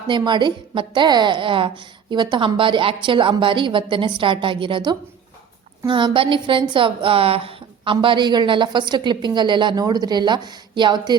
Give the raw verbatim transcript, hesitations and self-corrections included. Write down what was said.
ಮಾಡಿ ಮತ್ತು ಇವತ್ತು ಅಂಬಾರಿ, ಆ್ಯಕ್ಚುಲ್ ಅಂಬಾರಿ ಇವತ್ತೇ ಸ್ಟಾರ್ಟ್ ಆಗಿರೋದು. ಬನ್ನಿ ಫ್ರೆಂಡ್ಸ್, ಅಂಬಾರಿಗಳನ್ನೆಲ್ಲ ಫಸ್ಟ್ ಕ್ಲಿಪ್ಪಿಂಗಲ್ಲೆಲ್ಲ ನೋಡಿದ್ರೆಲ್ಲ ಯಾವ.